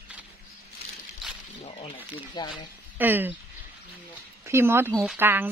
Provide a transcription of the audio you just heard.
พี่มดหูกลาง